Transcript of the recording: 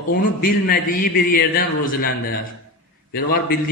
Onu bilmədiyi bir yerdən ruziləndirər. Biri var, bildiyi.